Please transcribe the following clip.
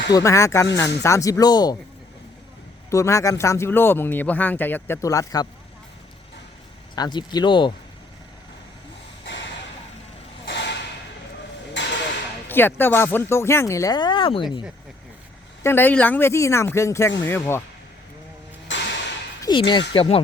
ตูดมาหากันนั่น 30 โล ตูดมาหากัน 30 โลหม่องนี้บ่ห่างจากจัตุรัสครับ 30 กิโล เครียดแต่ว่าฝนตกแฮงนี่แหละมื้อนี้ จั่งใดหลังเวทีน้ำเครื่องแข่งแม่นพอ พี่แม่เกือบฮอด